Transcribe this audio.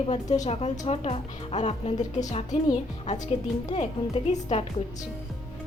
বাজছে সকাল 6টা, আর আপনাদেরকে সাথে নিয়ে আজকের দিনটা এখন থেকেই স্টার্ট করছি।